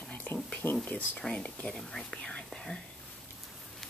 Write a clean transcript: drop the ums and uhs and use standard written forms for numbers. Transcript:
And I think Pink is trying to get him right behind there.